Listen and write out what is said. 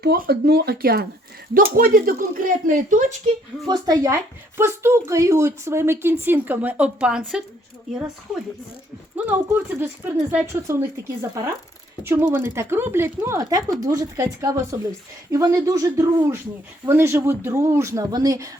По дну океану. Доходять до конкретної точки, постоять, постукають своїми кінцівками об панцир і розходяться. Ну, науковці до сих пір не знають, що це у них такий за апарат, чому вони так роблять. Ну, а так от дуже така цікава особливість. І вони дуже дружні, вони живуть дружно, вони.